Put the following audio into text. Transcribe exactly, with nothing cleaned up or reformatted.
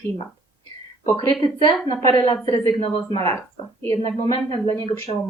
Klimat. Po krytyce na parę lat zrezygnował z malarstwa. Jednak momentem dla niego przełomowym.